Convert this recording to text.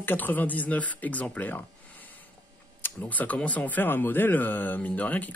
99 exemplaires. Donc ça commence à en faire un modèle, mine de rien, qui